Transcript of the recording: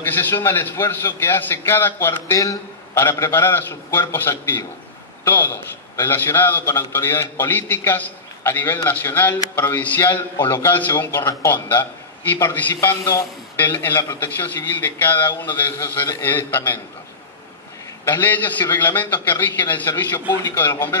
Que se suma el esfuerzo que hace cada cuartel para preparar a sus cuerpos activos, todos relacionados con autoridades políticas a nivel nacional, provincial o local según corresponda, y participando en la protección civil de cada uno de esos estamentos. Las leyes y reglamentos que rigen el servicio público de los bomberos.